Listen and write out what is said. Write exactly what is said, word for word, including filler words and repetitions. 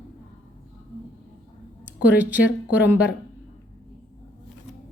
Kurichiyar, Kurumbar.